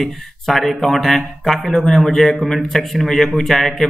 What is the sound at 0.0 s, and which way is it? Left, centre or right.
Speech, centre.